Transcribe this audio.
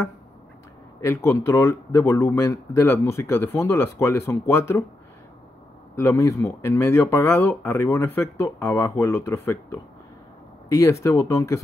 El control de volumen de las músicas de fondo, las cuales son 4. Lo mismo, en medio apagado, arriba un efecto, abajo el otro efecto. Y este botón que es